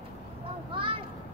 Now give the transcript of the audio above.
Огъай.